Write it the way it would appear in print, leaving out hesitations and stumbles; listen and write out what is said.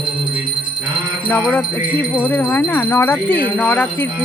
নবরাত্রি কি ওদের হয় না, নবরাত্রির।